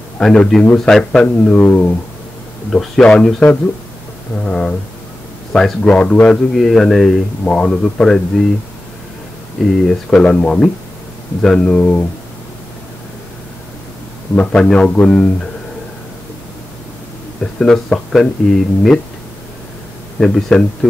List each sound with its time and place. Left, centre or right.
0.2 s a man's voice: centre
1.5 s speech: centre
2.7 s a man's voice: centre
4.5 s a man's voice: centre
5.9 s a man's voice: centre
9.6 s speech: centre
10.1 s a man's voice: centre
14.3 s a man's voice: centre
17.4 s a man's voice: centre
20.2 s a man's voice: centre